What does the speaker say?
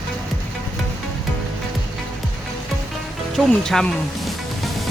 ชุ่มช่ำ